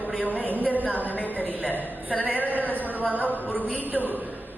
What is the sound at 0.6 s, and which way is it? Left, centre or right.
Speech, left.